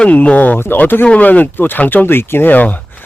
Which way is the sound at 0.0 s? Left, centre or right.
Left.